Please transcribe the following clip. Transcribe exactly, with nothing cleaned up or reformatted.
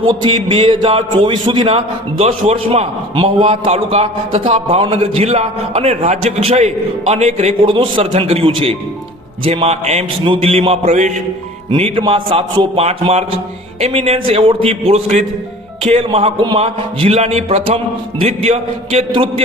થી બે હજાર ચોવીસ સુધીના દસ વર્ષમાં મહુવા તાલુકા તથા ભાવનગર જિલ્લા અને રાજ્ય કક્ષાએ અનેક રેકોર્ડનું સર્જન કર્યું છે, જેમાં એમ્સ ન્યૂ દિલ્હીમાં પ્રવેશ, નીટમાં સાતસો પાંચ માર્ક્સ, એમિનેન્સ એવોર્ડથી પુરસ્કૃત, ખેલ મહાકુંભમાં જિલ્લાની પ્રથમ, દ્વિતીય કે તૃતીય.